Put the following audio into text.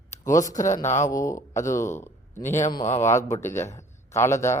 ಗೋಸ್ಕರ ನಾವು ಅದು ನಿಯಮವಾಗ್ಬಿಟ್ಟಿದೆ ಕಾಲದ.